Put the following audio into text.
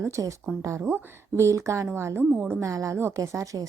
చేసుకుంటారు. వీలు కాని వాళ్ళు 3 మేళాలు ఒకేసారి.